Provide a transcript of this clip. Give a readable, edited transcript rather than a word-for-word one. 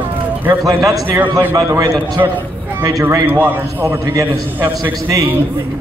Airplane, that's the airplane, by the way, that took Major Rainwaters over to get his F-16.